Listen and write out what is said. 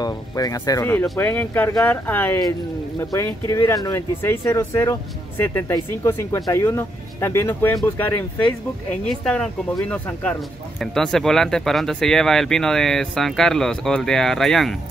Pueden hacer o no? Sí, lo pueden encargar, me pueden escribir al 9600-7551. También nos pueden buscar en Facebook, en Instagram como Vino San Carlos. Entonces, volantes, ¿para dónde se lleva el vino de San Carlos o el de Arrayán?